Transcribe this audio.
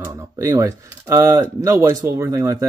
I don't know. But anyways, no waste oil or anything like that.